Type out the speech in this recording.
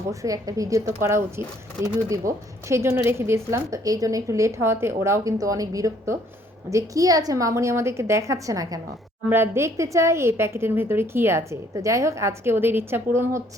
অবশ্যই একটা ভিডিও তো করা উচিত, রিভিউ দিব, সেই জন্য রেখে দিয়েছিলাম। তো এই জন্য একটু লেট হওয়াতে ওরাও কিন্তু অনেক বিরক্ত যে কি আছে মামুনি আমাদেরকে দেখাচ্ছে না কেন, আমরা দেখতে চাই এই প্যাকেটের ভেতরে কি আছে। তো যাই হোক, আজকে ওদের ইচ্ছা পূরণ হচ্ছে।